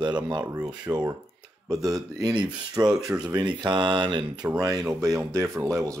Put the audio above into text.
That I'm not real sure. But any structures of any kind and terrain will be on different levels.